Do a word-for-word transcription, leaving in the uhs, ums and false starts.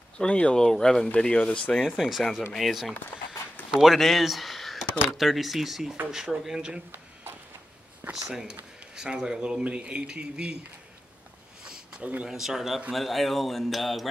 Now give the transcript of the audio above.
So we're gonna get a little revving video of this thing. This thing sounds amazing. For what it is, a little thirty C C four-stroke engine. This thing sounds like a little mini A T V. So we're gonna go ahead and start it up and let it idle and uh,